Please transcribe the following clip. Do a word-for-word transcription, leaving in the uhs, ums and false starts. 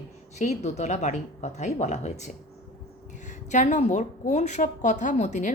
সেই দোতলা বাড়ির কথাই বলা হয়েছে। চার নম্বর, কোন সব কথা মতিনের